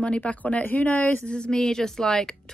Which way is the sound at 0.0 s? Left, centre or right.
Left.